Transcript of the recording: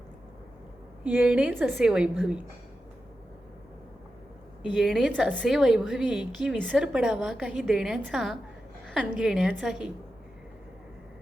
येणेच असे वैभवी, येणेच असे वैभवी की विसर पडावा काही देण्याचा आणि घेण्याचाही.